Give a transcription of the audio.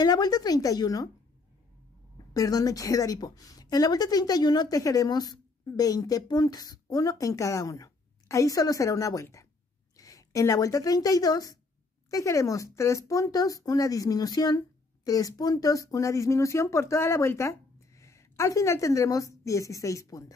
En la vuelta 31, perdón, me quiere dar hipo. En la vuelta 31 tejeremos 20 puntos, uno en cada uno. Ahí solo será una vuelta. En la vuelta 32 tejeremos 3 puntos, una disminución, 3 puntos, una disminución por toda la vuelta. Al final tendremos 16 puntos.